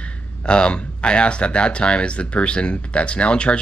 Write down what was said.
I asked at that time, is the person that's now in charge